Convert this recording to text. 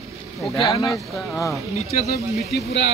वो क्या है ना, हाँ। नीचे से मिट्टी पूरा।